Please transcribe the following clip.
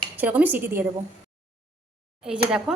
সেরকমই সিটি দিয়ে দেবো। এই যে দেখো।